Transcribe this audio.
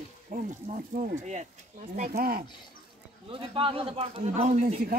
মাছ।